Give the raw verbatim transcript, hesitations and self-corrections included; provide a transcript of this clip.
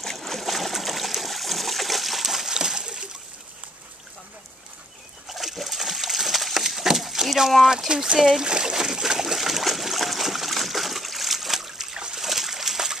You don't want to, Sid?